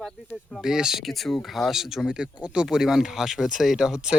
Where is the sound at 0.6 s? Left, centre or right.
Centre.